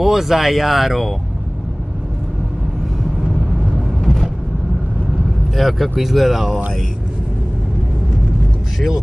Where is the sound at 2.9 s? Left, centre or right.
Centre.